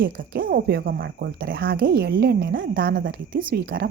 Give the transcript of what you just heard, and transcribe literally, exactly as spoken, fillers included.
ಅಭಿಷೇಕಕ್ಕೆ ಉಪಯೋಗ ಮಾಡ್ಕೊಳ್ತಾರೆ. ಹಾಗೆ ಎಳ್ಳೆಣ್ಣೆನ ದಾನದ ರೀತಿ ಸ್ವೀಕಾರ.